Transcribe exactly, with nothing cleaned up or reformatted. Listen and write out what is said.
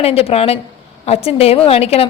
എന്റെ പ്രാണൻ. അച്ഛൻ ദയവ് കാണിക്കണം.